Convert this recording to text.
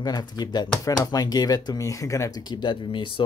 I'm gonna have to keep that. A friend of mine gave it to me. I'm gonna have to keep that with me. So.